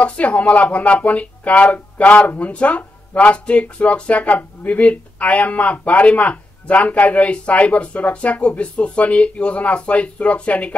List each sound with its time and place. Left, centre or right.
0.0 s speech: centre